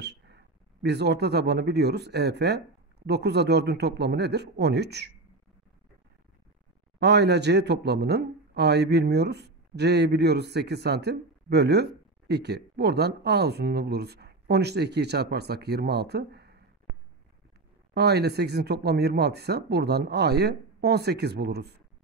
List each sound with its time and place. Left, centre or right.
0.0 s a sound: right
0.8 s speech: right
7.0 s speech: right
17.9 s speech: right